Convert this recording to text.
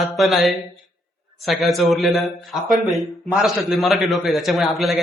भात पण आहे सकाळचं उरलेलं. आपण भाई महाराष्ट्रातले मराठी लोक आहे, त्याच्यामुळे आपल्याला काय.